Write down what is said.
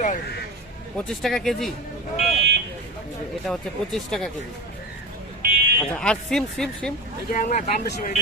25 টাকা কেজি। এটা হচ্ছে 25 টাকা কেজি। আচ্ছা, আর সিম সিম সিম? এটা আমার দাম বেশি।